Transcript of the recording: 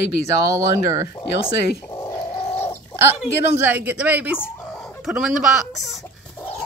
Babies all under. You'll see. Get them, Zay. Get the babies. Put them in the box.